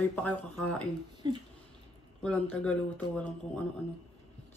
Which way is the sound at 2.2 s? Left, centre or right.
Centre.